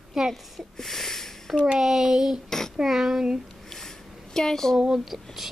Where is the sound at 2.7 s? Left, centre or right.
Centre.